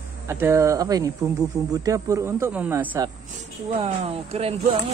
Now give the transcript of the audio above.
Ada apa ini? Bumbu-bumbu dapur untuk memasak. Wow, keren banget.